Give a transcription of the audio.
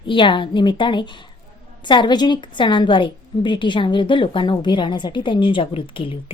या निमित्ताने सार्वजनिक सणांद्वारे ब्रिटिशांविरुद्ध लोकांना उभे राहण्यासाठी त्यांनी जागृत केले होते.